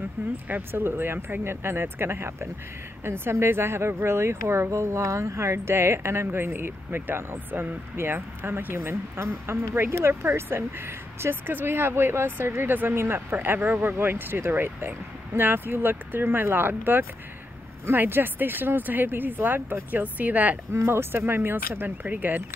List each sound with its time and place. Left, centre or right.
0.5 s speech: right
20.7 s speech: right
22.0 s speech: right